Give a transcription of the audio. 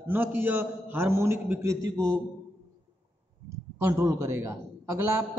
न कि यह हार्मोनिक विकृति को कंट्रोल करेगा। अगला आपका।